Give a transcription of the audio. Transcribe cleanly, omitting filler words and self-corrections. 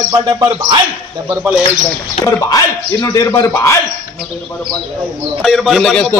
రూపాయలు, 70 రూపాయలు, 70 రూపాయలు, 70 రూపాయలు, 220 రూపాయలు, 220 రూపాయలు, 20 రూపాయలు.